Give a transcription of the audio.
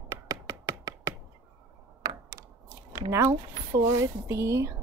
Now for the